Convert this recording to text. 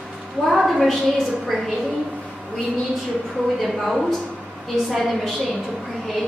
While the machine is preheating, we need to put the mold inside the machine to preheat.